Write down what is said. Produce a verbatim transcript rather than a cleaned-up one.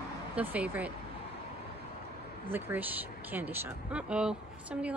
The favorite licorice candy shop. Uh-oh, somebody